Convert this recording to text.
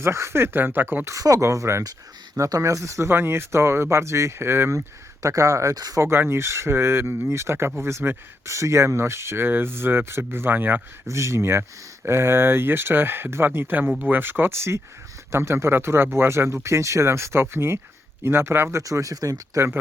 Zachwytem, taką trwogą wręcz. Natomiast zdecydowanie jest to bardziej taka trwoga niż taka, powiedzmy, przyjemność z przebywania w zimie. Jeszcze 2 dni temu byłem w Szkocji. Tam temperatura była rzędu 5-7 stopni i naprawdę czułem się w tej